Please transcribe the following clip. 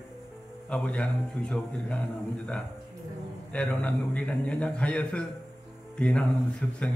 아버지 하나님 주시옵기를 원합니다. 때로는 우리는 연약하여서 변하는 습성.